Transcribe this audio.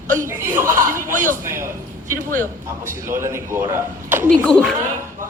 Ay, sino po kayo? Sino po kayo? Ako si Lola ni Gora. Ni Gora.